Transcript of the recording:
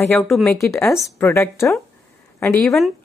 I have to make it as protractor, and even